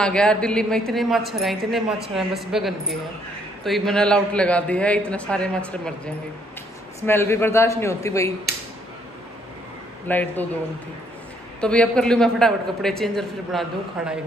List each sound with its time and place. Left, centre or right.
0.0 s speech: centre
7.0 s a man's voice: centre
8.5 s a sound: left
10.0 s speech: centre
11.6 s speech: centre